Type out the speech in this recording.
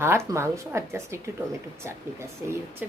ভাত, মাংস আর জাস্ট একটু টমেটোর চাটনি, ব্যাস এই হচ্ছে।